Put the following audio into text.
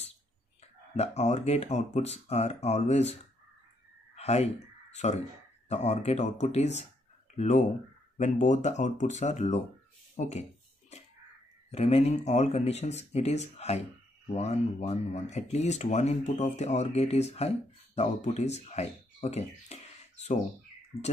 The OR gate outputs are always high, sorry, the OR gate output is low when both the outputs are low. Okay, remaining all conditions it is high. 1 1 1, at least one input of the OR gate is high, the output is high. Okay, so just